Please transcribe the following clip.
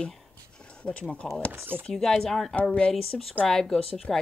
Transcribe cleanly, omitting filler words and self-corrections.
whatchamacallits. If you guys aren't already subscribed, go subscribe.